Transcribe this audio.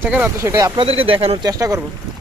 কেনা, তো সেটাই আপনাদেরকে দেখানোর চেষ্টা করব।